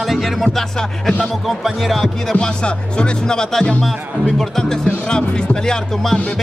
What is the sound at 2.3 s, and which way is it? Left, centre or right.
Speech, centre.